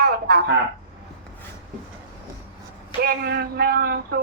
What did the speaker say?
จ้ะ ครับ เด่น 1 0